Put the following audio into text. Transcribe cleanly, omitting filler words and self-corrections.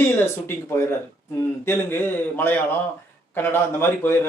ஷூட்டிங்க்கு போயிடுறாரு. தெலுங்கு, மலையாளம், கன்னடா அந்த மாதிரி போயிடுறாரு.